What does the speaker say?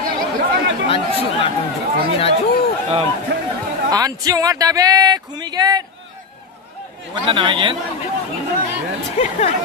An·chi ong·atjok kominajok. An·chi ong·atnabe, komigen. Ong·atna nangagen.